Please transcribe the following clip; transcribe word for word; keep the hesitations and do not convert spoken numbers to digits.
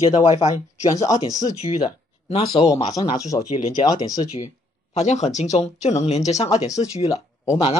接的 WiFi 居然是二点四 G 的。那时候我马上拿出手机连接二点四 G，发现很轻松就能连接上二点四 G 了。我马上。